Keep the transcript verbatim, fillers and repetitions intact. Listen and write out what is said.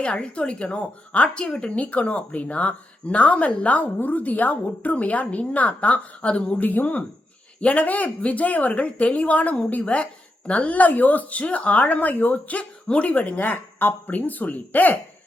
அழித்தொழிக்கணும், ஆட்சியை விட்டு நீக்கணும் அப்படின்னா நாமெல்லாம் உறுதியா ஒற்றுமையா நின்னா தான் அது முடியும். எனவே விஜய் அவர்கள் தெளிவான முடிவை நல்லா யோசிச்சு, ஆழமா யோசிச்சு முடிவெடுங்க அப்படின்னு சொல்லிட்டு.